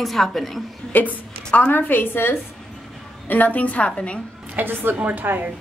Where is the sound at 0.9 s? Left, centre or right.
Left.